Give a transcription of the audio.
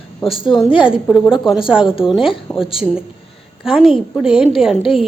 వస్తూ ఉంది. అది ఇప్పుడు కూడా కొనసాగుతూనే వచ్చింది. కానీ ఇప్పుడు ఏంటి అంటే,